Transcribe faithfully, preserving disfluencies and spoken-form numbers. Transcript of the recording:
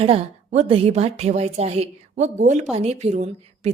खडा व दहीभात ठेवायचा आहे व गोल पाने फिरून.